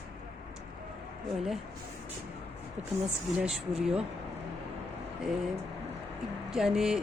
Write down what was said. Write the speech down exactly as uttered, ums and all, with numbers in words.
Böyle. Bakın nasıl güneş vuruyor. Ee, yani.